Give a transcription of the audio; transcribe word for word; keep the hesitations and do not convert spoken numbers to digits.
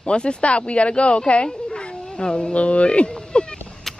Once it stops, we gotta go, okay? Oh, Lord.